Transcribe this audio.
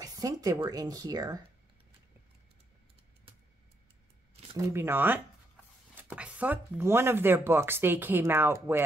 I think they were in here. Maybe not. I thought one of their books they came out with.